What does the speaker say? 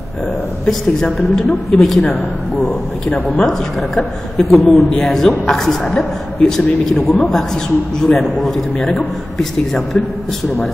Best example ምንድን ነው? የመኪና ጎማ ሲሽከረከር የጎማውን የያዘው axis አለ። የመኪና ጎማ በ axis ኡ ዙሪያ ነው rotate የሚያደርገው። Best example እሱ ነው ማለት።